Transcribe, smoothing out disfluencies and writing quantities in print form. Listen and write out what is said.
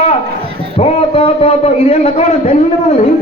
ತೋ ತೋ ತೋ ತೋ, ಇದೇನ್ ಲಕೋಡ ಹಿಂಗ.